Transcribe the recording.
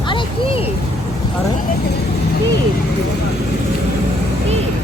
আরে কি? আরে কি? কি?